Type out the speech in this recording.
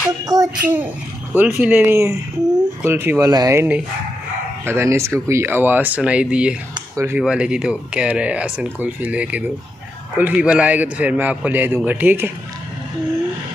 कुल्फ़ी लेनी है? कुल्फ़ी वाला है ही नहीं, पता नहीं इसको कोई आवाज़ सुनाई दी है कुल्फ़ी वाले की, तो कह रहे हैं हसन कुल्फ़ी लेके दो। कुल्फ़ी वाला आएगा तो फिर मैं आपको ले दूंगा, ठीक है।